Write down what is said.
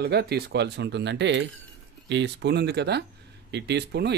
తీసుకోవాల్సి ఉంటుంది. అంటే ఈ స్పూన్ ఉంది కదా, ఈ టీ స్పూను.